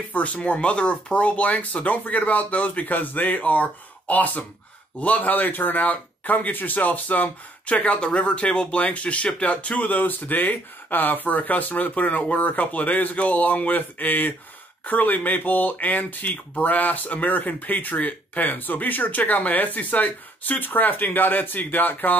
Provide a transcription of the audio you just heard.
For some more mother of pearl blanks, so don't forget about those because they are awesome. Love how they turn out. Come get yourself some. Check out the river table blanks. Just shipped out 2 of those today for a customer that put in an order a couple of days ago, along with a curly maple antique brass American Patriot pen. So be sure to check out my Etsy site, suitscrafting.etsy.com.